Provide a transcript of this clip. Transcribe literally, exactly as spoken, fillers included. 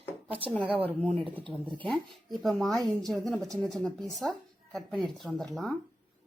பச்சை மிளகாய் ஒரு மூணு எடுத்துகிட்டு வந்திருக்கேன். இப்போ மா இஞ்சி வந்து நம்ம சின்ன சின்ன பீஸாக கட் பண்ணி எடுத்துகிட்டு வந்துடலாம்.